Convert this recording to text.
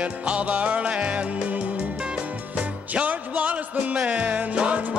Of our land. George Wallace the man. George.